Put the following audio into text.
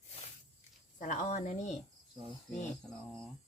สระออนะนี่ สอเสือ นี่ สระอ.